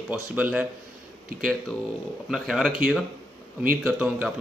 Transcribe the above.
Possible है, ठीक है। तो अपना ख्याल रखिएगा। उम्मीद करता हूँ कि आप।